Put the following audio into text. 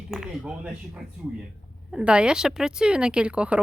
Бо вона ще працює. Да, я ще працюю на кількох.